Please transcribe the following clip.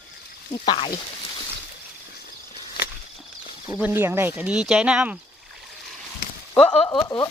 มันตาย ผู้เพิ่นเลี้ยงได้ก็ดีใจนำ เออเออเออเออ